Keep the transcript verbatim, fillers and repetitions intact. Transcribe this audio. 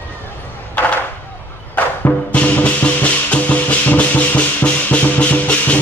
(no speech)